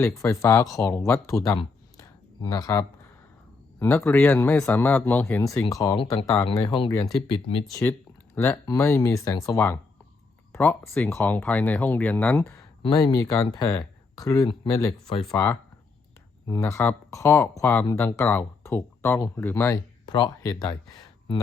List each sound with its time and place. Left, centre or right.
0.0 s speech: centre
1.5 s a sound: centre
3.8 s speech: centre